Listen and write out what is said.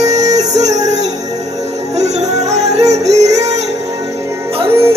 Sir वार दिए।